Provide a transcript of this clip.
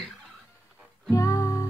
Ya.